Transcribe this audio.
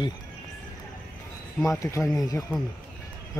Ma tikhlainai jekono.